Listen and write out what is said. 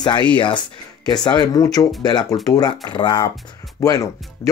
Isaías, que sabe mucho de la cultura rap. Bueno, yo